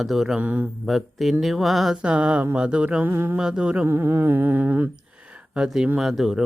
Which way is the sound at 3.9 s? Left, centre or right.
Right.